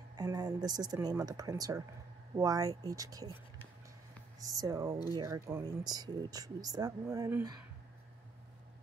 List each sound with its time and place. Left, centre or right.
0.1 s speech: centre
4.4 s speech: centre